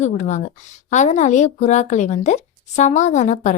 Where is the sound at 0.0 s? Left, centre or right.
Left.